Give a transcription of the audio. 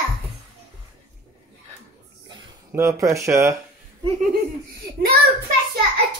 No pressure. No pressure at